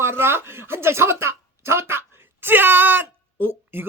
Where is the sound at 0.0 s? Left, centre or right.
Right.